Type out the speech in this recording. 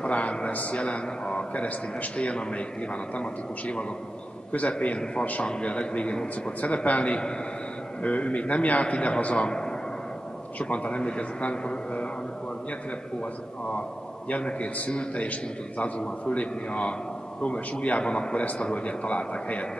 Operán lesz jelen a keresztény estéjen, amelyik nyilván a tematikus évadok közepén, farsang legvégén ott szokott szerepelni. Ő még nem járt idehaza, sokan talán emlékeznek rá, amikor Netrebko a gyermekét szülte, és nem tudott Salzburgban föllépni a Rómeó és Júliában, akkor ezt a hölgyet találták helyette.